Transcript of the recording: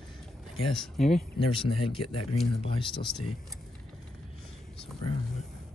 I guess. Maybe. Never seen the head get that green and the body still stay so brown. But.